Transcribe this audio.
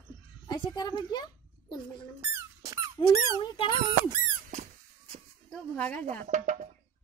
ऐसे करा भैया, वही वही करा वही तो भागा जाता।